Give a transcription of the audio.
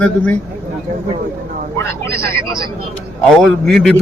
नाही तुम्ही? कोणी सांगितलं साहेब? अहो, मी.